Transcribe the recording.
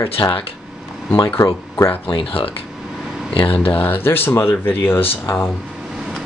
Attack micro grappling hook. And there's some other videos.